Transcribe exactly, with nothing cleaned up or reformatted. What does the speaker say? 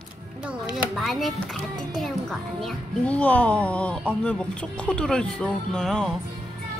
너 오늘 마늘 같이 태운 거 아니야? 우와, 안에 막 초코 들어있어, 은하야.